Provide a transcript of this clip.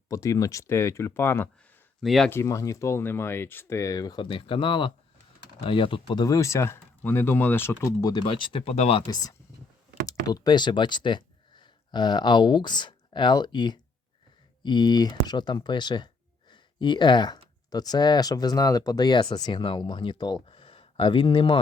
Потрібно 4 тюльпана. Ніякий магнітол не має 4 виходних канала. Я тут подивився. Вони думали, що тут буде, бачите, подаватись. Тут пише, бачите, AUX, L і що там пише? І E. То це, щоб ви знали, подається сигнал магнітол. А він не має.